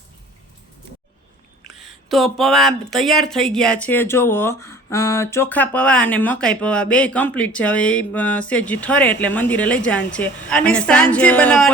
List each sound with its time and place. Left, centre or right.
1.7 s speech: centre